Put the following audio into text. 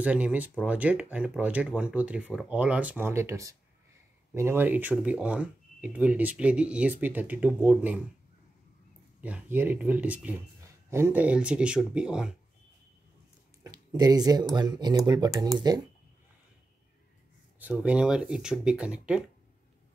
Username is project and project 1234, all are small letters. Whenever it should be on, it will display the ESP32 board name. Yeah, here it will display, and the LCD should be on. There is a one enable button is there. So whenever it should be connected,